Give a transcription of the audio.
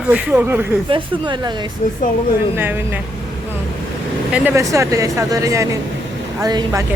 ബസ്സൊന്നും അല്ല ഗൈസ്. പിന്നെ എന്റെ ബസ് വരട്ടെ ഗൈസ്. അതുവരെ ഞാൻ അത് കഴിഞ്ഞ് ബാക്കി.